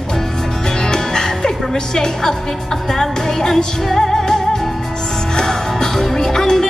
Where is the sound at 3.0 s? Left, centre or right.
Centre.